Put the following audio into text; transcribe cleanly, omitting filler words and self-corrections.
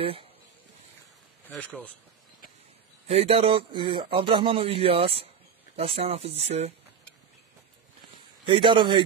Eşq olsun. Heydərov, Abdurrahmanov İlyas, dəstənin atıcısı. Heydərov.